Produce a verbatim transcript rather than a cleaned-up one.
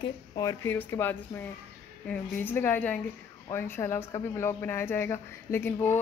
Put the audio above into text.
और फिर उसके बाद इसमें बीज लगाए जाएंगे और इंशाल्लाह उसका भी व्लॉग बनाया जाएगा। लेकिन वो।